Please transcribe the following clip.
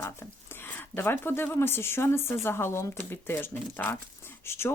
Давай подивимося, що несе загалом тобі тиждень, так? Що